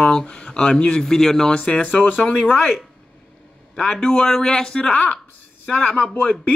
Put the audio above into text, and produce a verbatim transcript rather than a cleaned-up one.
Uh, music video, you know what I'm saying? So it's only right that I do a react to the ops. Shout out my boy B.